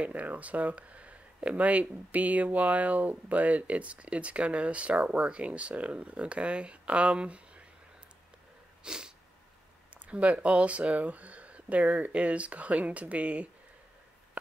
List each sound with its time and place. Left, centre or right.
0.0 s speech: right
8.8 s sneeze: centre
9.9 s speech: right